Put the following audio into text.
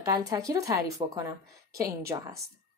غلتکی رو تعریف بکنم که اینجا هست.